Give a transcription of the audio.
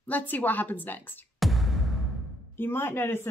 Let's see what happens next. You might notice